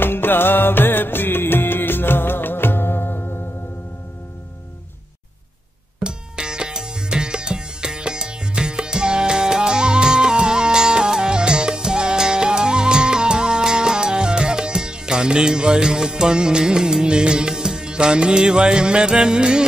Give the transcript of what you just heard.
ගංගාවේ පීනා. තනිවයි උපන්නේ තනිවයි මැරෙන්නේ.